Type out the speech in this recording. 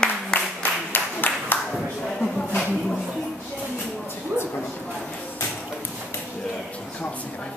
Tickets are gone up. I can't see it.